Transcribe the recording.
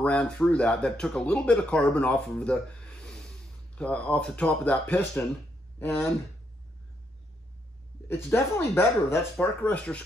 Ran through that. That took a little bit of carbon off of the top of that piston, and it's definitely better. That spark arrestor.